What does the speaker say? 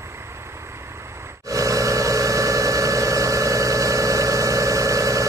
(no speech)